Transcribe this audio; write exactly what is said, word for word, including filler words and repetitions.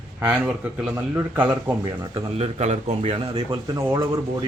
Hand വർക്കൊക്കെ ഉള്ള നല്ലൊരു കളർ കോമ്പിയാണ് കേട്ടോ. നല്ലൊരു കളർ കോമ്പിയാണ്. അതേപോലെ തന്നെ all over body.